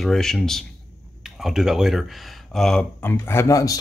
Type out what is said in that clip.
Considerations. I'll do that later. I have not installed.